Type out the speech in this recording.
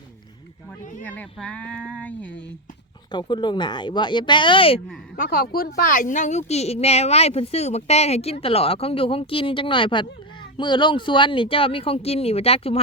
บ่ได้กินกันแล้วไปเฮ้ย ขอบคุณล่วงหน้าอีกบ่ยายแปะเอ้ย มาขอบคุณป้าน้องยูกิอีกแน่ไว้เพิ่นซื้อมักแตงให้กินตลอดของอยู่ของกินจังหน่อยผัดมือลงสวนนี่เจ้ามีของกินอีกบ่จักจุม